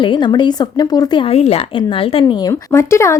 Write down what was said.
നമ്മുടെ ഈ സ്വപ്നം പൂർത്തിയായില്ല. എന്നാൽ തന്നെയും മറ്റൊരു